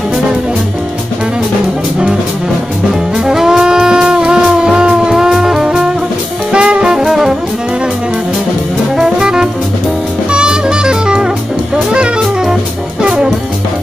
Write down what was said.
(no speech)